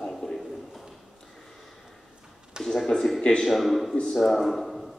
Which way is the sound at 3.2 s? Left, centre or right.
Centre.